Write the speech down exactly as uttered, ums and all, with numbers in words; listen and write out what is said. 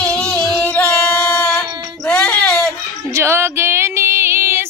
जोगनी।